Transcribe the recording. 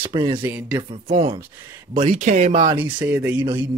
Experience it in different forms. But he came out and he said that, you know, he